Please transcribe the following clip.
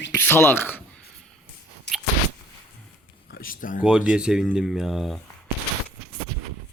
Salak. Kaç tane? Gol diye sevindim ya.